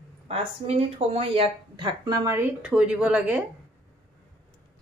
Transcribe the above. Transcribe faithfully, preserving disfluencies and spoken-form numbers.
পাঁচ মিনিট সময় ইয়াক ঢাকনা মাৰি থৈ দিব লাগে।